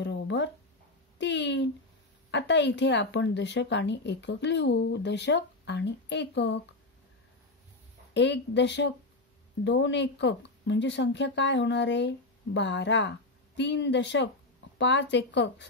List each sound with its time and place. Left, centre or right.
0.0 s a sound: left
2.3 s a woman's voice: left
8.1 s a woman's voice: left